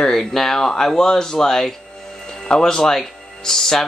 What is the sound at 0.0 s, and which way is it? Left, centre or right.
Speech, centre.